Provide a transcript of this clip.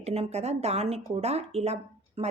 పెట్టినాం కదా, దాన్ని కూడా ఇలా.